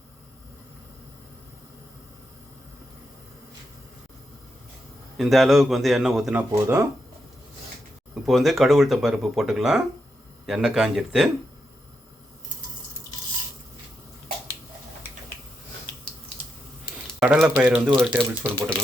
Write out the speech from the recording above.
இந்த அளவுக்கு வந்து எண்ணெய் ஊற்றினா போதும். இப்போ வந்து கடுகு உளுத்தம் பருப்பு போட்டுக்கலாம். எண்ணெய் காஞ்சிடுத்து. கடலை பயிர் வந்து ஒரு டேபிள் ஸ்பூன் போட்டுக்கலாம்.